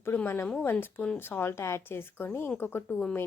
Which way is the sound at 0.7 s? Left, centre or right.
Left.